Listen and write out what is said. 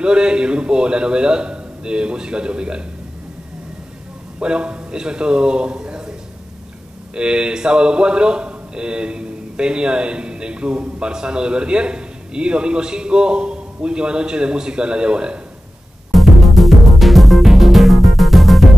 Y el grupo La Novedad de música tropical. Bueno, eso es todo. Sábado 4, en Peña, en el Club Marzano de Berthier, y domingo 5, última noche de música en la Diagonal.